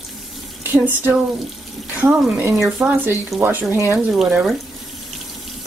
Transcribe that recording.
can still come in your faucet. You can wash your hands or whatever.